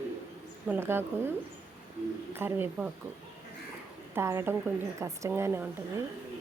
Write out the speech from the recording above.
ములగాకు, కరివేపాకు తాగటం కొంచెం కష్టంగానే ఉంటుంది.